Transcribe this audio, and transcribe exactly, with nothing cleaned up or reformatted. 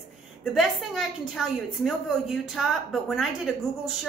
The best thing I can tell you, it's Millville, Utah, but when I did a Google search,